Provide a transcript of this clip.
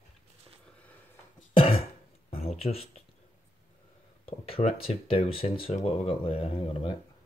And I'll just put a corrective dose into what we've got there. Hang on a minute.